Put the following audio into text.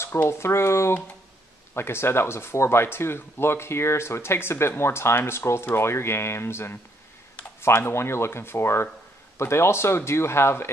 Scroll through. Like I said, that was a 4x2 look here, so it takes a bit more time to scroll through all your games and find the one you're looking for. But they also do have